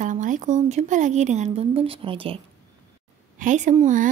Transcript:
Assalamualaikum, jumpa lagi dengan Bunbun's Project. Hai semua,